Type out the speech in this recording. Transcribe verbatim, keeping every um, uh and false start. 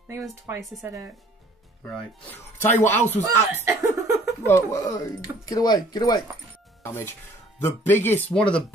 I think it was twice I said it. Right. Tell you what else was abs- well, well, get away, get away. Damage. The biggest, one of the